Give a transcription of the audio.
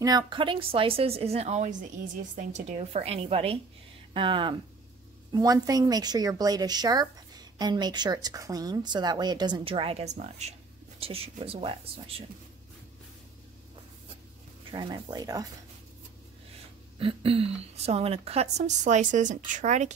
Now, cutting slices isn't always the easiest thing to do for anybody. One thing, make sure your blade is sharp and make sure it's clean so that way it doesn't drag as much. The tissue was wet, so I should dry my blade off. So I'm going to cut some slices and try to